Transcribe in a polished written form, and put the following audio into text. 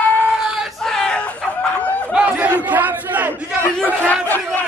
Did you capture that? Did you capture that?